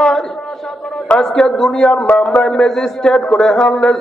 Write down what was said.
আজকে দুনিয়ার মামলায় ম্যাজিস্ট্রেট করে হারলে।